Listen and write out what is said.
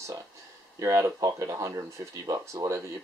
So you're out of pocket 150 bucks or whatever you